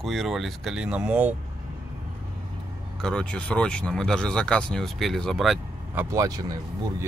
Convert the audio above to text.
Эвакуировались Калина Молл. Короче, срочно. Мы даже заказ не успели забрать, оплаченный в бургере.